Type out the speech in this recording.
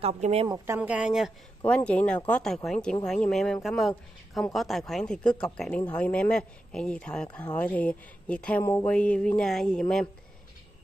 Cọc giùm em 100k nha. Cô anh chị nào có tài khoản chuyển khoản giùm em, em cảm ơn. Không có tài khoản thì cứ cọc cạc điện thoại giùm em ha. Cái gì thoại thì Viettel, Mobi, Vina gì giùm em.